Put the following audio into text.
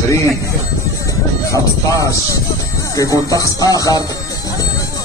20 15 كيكون طقس آخر.